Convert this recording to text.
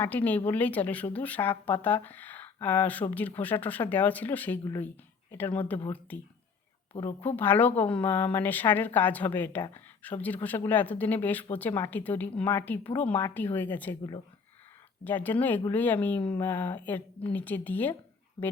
মাটি নেই বললেই চলে, শুধু শাক পাতা সবজির খোসা টোসা দেওয়া ছিল সেইগুলোই এটার মধ্যে ভর্তি। পুরো খুব ভালো মানে সারের কাজ হবে এটা। সবজির খোসাগুলো এতদিনে বেশ পচে মাটি তৈরি, মাটি পুরো মাটি হয়ে গেছে এগুলো, যার জন্য এগুলোই আমি এর নিচে দিয়ে।